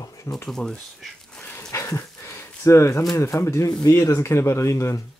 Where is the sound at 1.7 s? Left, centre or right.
Left.